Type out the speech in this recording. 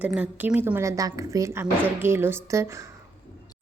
तर नक्की मी तुम्हाला दाखवेल, आम्ही जर गेलोच तर.